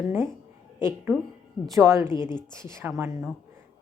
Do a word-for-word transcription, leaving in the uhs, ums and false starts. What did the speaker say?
জন্যে একটু জল দিয়ে দিচ্ছি সামান্য।